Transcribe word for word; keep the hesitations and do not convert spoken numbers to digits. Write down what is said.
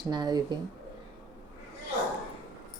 ఇది.